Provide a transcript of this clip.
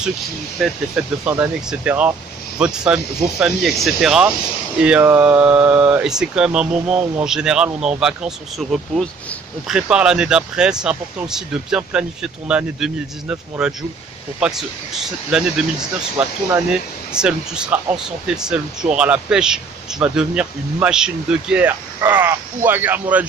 Ceux qui fêtent les fêtes de fin d'année, etc. Vos familles, etc. Et c'est quand même un moment où en général on est en vacances, on se repose, on prépare l'année d'après. C'est important aussi de bien planifier ton année 2019, mon Rajoul, pour pas que l'année 2019 soit ton année, celle où tu seras en santé, celle où tu auras la pêche, tu vas devenir une machine de guerre. Ah, ouaga, mon.